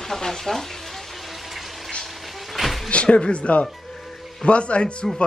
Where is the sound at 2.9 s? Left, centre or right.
Left.